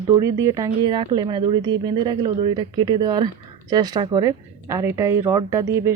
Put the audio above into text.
দড়ি দিয়ে টাঙিয়ে রাখলে, মানে দড়ি দিয়ে বেঁধে রাখলে ও দড়িটা কেটে দেওয়ার চেষ্টা করে। আর এটা এই রডটা দিয়ে বেশ।